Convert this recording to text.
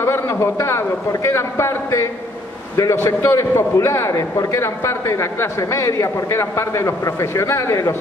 Habernos votado, porque eran parte de los sectores populares, porque eran parte de la clase media, porque eran parte de los profesionales, de los